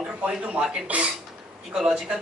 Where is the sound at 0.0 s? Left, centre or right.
Centre.